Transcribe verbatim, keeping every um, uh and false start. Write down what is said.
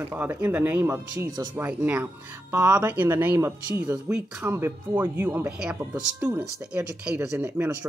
Father, in the name of Jesus right now. Father, in the name of Jesus, we come before you on behalf of the students, the educators, and the administrators.